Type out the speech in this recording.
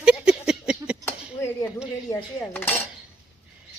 ઉહેડિયા ઢુહેડિયા છે હવે.